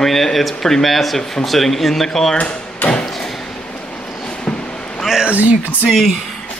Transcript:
It's pretty massive from sitting in the car. As you can see,